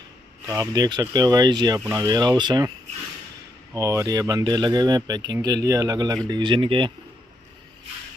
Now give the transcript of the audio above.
तो आप देख सकते हो गाइस, ये अपना वेयर हाउस है और ये बंदे लगे हुए हैं पैकिंग के लिए अलग अलग डिवीज़न के।